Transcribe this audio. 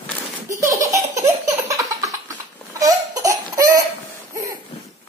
(no speech)